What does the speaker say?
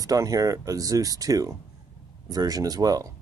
On here a Zeus 2 version as well.